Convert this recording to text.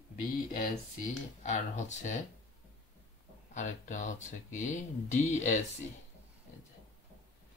BAC আর হচ্ছে আরেকটা হচ্ছে কি ডিএসি।